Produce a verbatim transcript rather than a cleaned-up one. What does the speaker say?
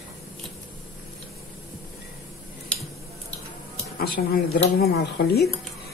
عشان هنضربها مع الخليط.